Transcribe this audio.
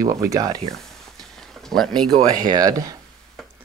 What we got here. Let me go ahead.